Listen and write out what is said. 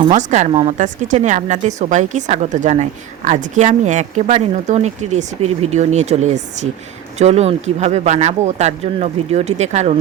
নমস্কার, মমতাজ কিচেনে আপনাদের সবাইকে স্বাগত জানাই। আজকে আমি একেবারে নতুন একটি রেসিপির ভিডিও নিয়ে চলে এসেছি। চলুন কিভাবে বানাবো তার জন্য ভিডিওটি দেখার।